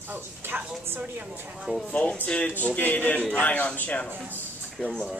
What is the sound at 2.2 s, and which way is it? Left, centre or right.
Speech, left.